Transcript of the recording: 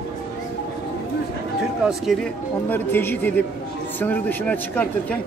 Türk askeri onları tecrit edip sınır dışına çıkartırken.